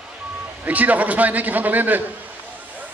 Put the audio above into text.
Ik zie daar volgens mij Nicky van der Linden.